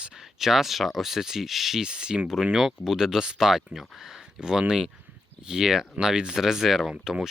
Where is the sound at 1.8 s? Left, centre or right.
Right.